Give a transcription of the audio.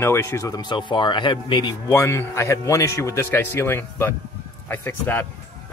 No issues with them so far. I had one issue with this guy sealing, but I fixed that.